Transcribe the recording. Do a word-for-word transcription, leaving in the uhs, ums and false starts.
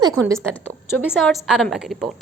দেখুন বিস্তারিত। চব্বিশ আওয়ার্স আরামবাগের রিপোর্ট।